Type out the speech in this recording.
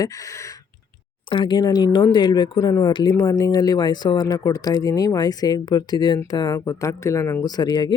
ಹಾಗೆ ನಾನು ಇನ್ನೊಂದು ಹೇಳಬೇಕು, ನಾನು ಅರ್ಲಿ ಮಾರ್ನಿಂಗಲ್ಲಿ ವಾಯ್ಸ್ ಓವರ್ನ ಕೊಡ್ತಾಯಿದ್ದೀನಿ. ವಾಯ್ಸ್ ಹೇಗೆ ಬರ್ತಿದೆ ಅಂತ ಗೊತ್ತಾಗ್ತಿಲ್ಲ ನನಗೂ ಸರಿಯಾಗಿ.